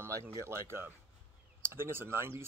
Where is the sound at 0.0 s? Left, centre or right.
Right.